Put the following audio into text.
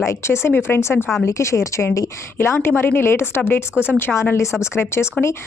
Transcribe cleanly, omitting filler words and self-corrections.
Like చేసి మీ friends and ఫ్యామిలీకి share చేయండి. ఇలాంటి మరిన్ని లేటెస్ట్ అప్డేట్స్ కోసం ఛానల్ని సబ్స్క్రైబ్ చేసుకుని.